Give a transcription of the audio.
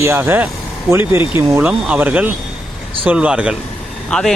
ஒலிபெருக்கி மூலம் அவர்கள் சொல்வார்கள். அதை.